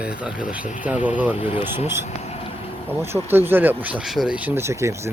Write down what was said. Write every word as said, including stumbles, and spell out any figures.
Evet arkadaşlar, bir tane de orada var görüyorsunuz. Ama çok da güzel yapmışlar. Şöyle içinde çekeyim sizin.